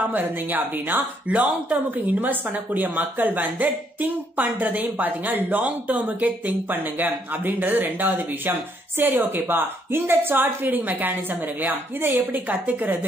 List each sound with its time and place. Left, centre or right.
0.0 s a woman's voice: right